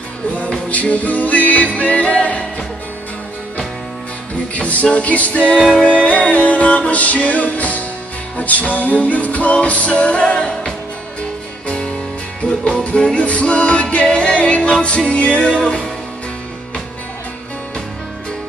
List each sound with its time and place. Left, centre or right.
0.4 s music: left
4.6 s music: left
5.6 s music: centre
5.9 s music: left